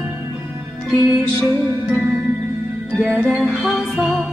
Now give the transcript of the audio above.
Késő van, gyere haza.